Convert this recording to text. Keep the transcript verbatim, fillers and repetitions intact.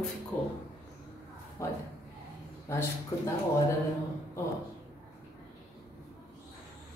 Ficou. Olha, eu acho que ficou da hora, né? Ó.